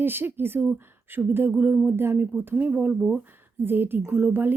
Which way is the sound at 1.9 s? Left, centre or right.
Right.